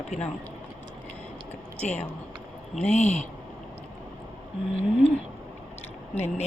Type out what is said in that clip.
พี่น้อง กับแจ่ว นี่ เน้น